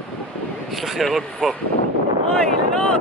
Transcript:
יש לך ירוק פה. אוי, לא!